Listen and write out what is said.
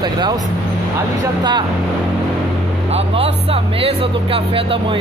Graus. Ali já tá a nossa mesa do café da manhã.